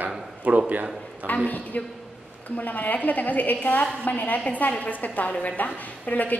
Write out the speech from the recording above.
Propia también. A mí, yo, como la manera que lo tengo, cada manera de pensar es respetable, ¿verdad? Pero lo que